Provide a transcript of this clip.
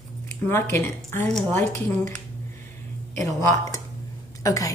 I'm liking it. I'm liking it a lot. Okay.